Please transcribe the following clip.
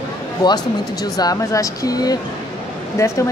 Gosto muito de usar, mas acho que deve ter uma